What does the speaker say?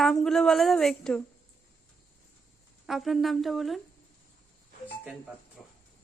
নামগুলো বলা যাবে একটু? আপনার নামটা বলুন। জিতেন পাত্র।